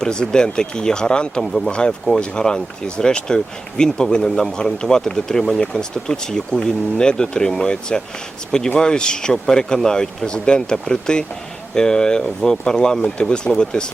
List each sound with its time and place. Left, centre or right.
0.0 s speech: centre